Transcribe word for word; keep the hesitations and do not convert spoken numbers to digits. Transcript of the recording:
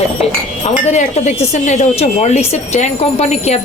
থাকবে। আমাদের এই একটা দেখতেছেন না, এটা হচ্ছে হরলিক্সের tank company cap.